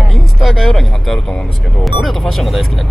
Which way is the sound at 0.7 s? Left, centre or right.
Centre.